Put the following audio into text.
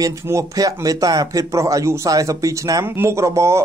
មានឈ្មោះភ័ក្រមេតា ភេទប្រុស អាយុ42ឆ្នាំ មុខរបរ